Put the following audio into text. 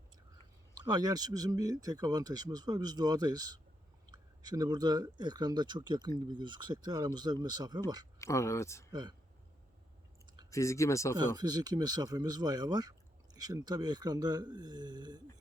Ha, gerçi bizim bir tek avantajımız var. Biz doğadayız. Şimdi burada ekranda çok yakın gibi gözüksek de aramızda bir mesafe var. Var, evet. Evet. Fiziki mesafe var. Fiziki mesafemiz bayağı var. Şimdi tabii ekranda.